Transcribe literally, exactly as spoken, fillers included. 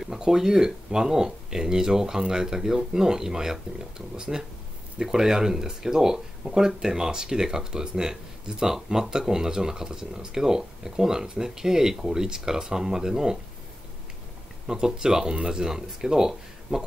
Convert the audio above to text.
まあ、こういう和のに乗を考えてあげようっていうのを今やってみようってことですね。で、これやるんですけど、これってまあ式で書くとですね、実は全く同じような形になるんですけど、こうなるんですね。k イコールいちからさんまでの、まあ、こっちは同じなんですけど、まあ、